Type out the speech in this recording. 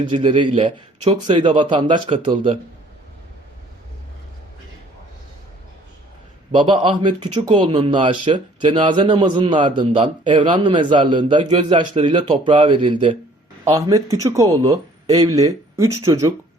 Temsilcileri ile çok sayıda vatandaş katıldı. Baba Ahmet Küçükoğlu'nun naaşı cenaze namazının ardından Evranlı Mezarlığı'nda gözyaşlarıyla toprağa verildi. Ahmet Küçükoğlu evli, 3 çocuk,